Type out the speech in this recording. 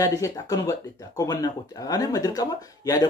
Yaada isheetti akka nu badhetti, akka hubannaa kootti. Ani amma dirqama yaada.